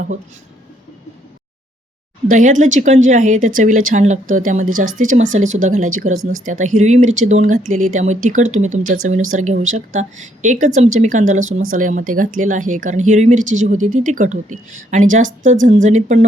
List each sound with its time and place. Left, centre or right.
2.3 s speech: right